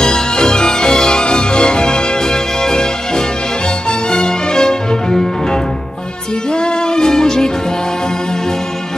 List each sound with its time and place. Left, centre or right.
0.0 s music: centre